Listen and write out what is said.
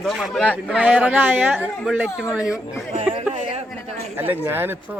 വൈറലായ ബുള്ളറ്റ് മോനു. അല്ല, ഞാനിപ്പോ.